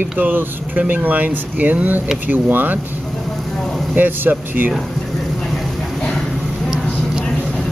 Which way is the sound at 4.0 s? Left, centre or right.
Right.